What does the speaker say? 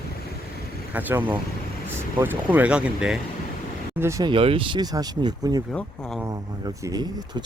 가죠 뭐. 조금 외곽인데. 현재 시간 10시 46분이고요. 여기.